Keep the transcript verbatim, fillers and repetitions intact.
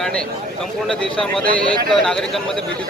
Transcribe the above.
संपूर्ण देशामध्ये एक नागरिकांमध्ये भीतीचं.